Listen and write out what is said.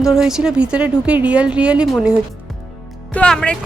হয়েছিল, ভিতরে ঢুকে রিয়েলি মনে হচ্ছে। তো আমরা।